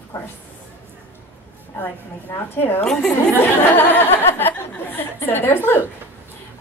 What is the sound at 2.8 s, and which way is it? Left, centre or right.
Speech, centre.